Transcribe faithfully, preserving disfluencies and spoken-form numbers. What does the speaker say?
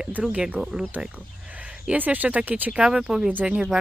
drugiego lutego. Jest jeszcze takie ciekawe powiedzenie.